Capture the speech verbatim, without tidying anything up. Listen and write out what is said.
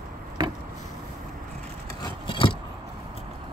(no speech)